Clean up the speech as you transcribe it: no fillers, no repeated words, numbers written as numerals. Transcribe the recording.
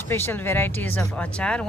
Special varieties of achar.